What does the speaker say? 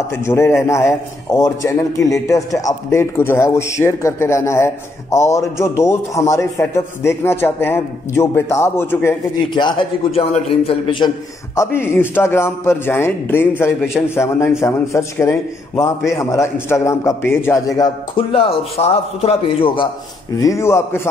जुड़े रहना है और चैनल की लेटेस्ट अपडेट को जो है वो शेयर करते रहना है। और जो दोस्त हमारे सेटअप्स देखना चाहते हैं, जो बेताब हो चुके हैं कि जी क्या है जी गुजरांवाला ड्रीम सेलिब्रेशन, अभी इंस्टाग्राम पर जाएं, dream celebration 797 search करें, वहां पे हमारा इंस्टाग्राम का पेज आ जाएगा, खुला और साफ सुथरा पेज होगा, रिव्यू आपके।